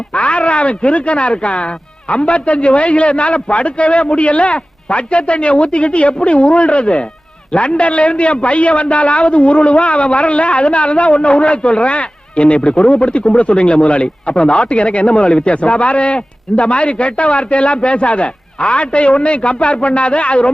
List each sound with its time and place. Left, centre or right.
0.1 s a man's voice: left